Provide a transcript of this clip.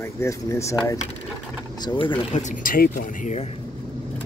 Like this from the inside. So we're going to put some tape on here.